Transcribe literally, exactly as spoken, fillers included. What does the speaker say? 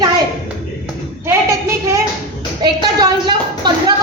आहे. हे टेक्निक हे एका जॉईंटला पंधरा.